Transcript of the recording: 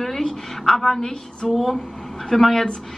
Aber nicht so, wenn man jetzt